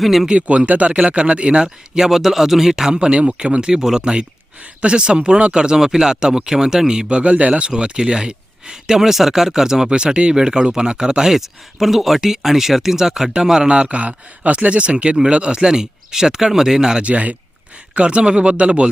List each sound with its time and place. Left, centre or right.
0.0 s speech: centre
0.3 s speech: right
2.0 s speech: centre
7.2 s speech: right
7.7 s speech: right
13.8 s speech: right; by 17.0 s centre
17.0 s speech: right